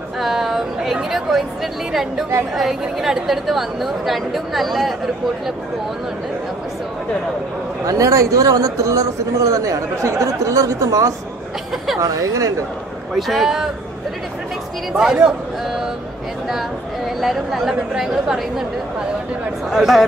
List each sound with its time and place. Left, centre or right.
0.2 s a sound: centre
1.1 s a woman's voice: centre
7.8 s speech: right
13.1 s a man's voice: centre
14.9 s a man's voice: centre
16.4 s a woman's voice: centre
19.7 s a woman's voice: centre